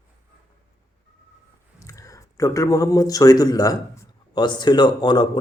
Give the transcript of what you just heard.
Doctor Muhammad Shahidullah was fellow one of.